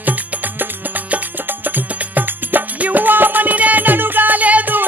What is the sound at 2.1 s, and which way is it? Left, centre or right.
Music, right.